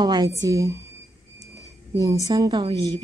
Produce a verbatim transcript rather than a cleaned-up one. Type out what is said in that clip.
位置延伸到耳。